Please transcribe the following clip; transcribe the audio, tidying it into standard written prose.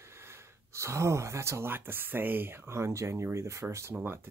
So that's a lot to say on January the 1st and a lot to